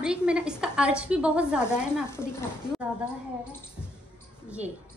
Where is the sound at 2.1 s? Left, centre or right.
Centre.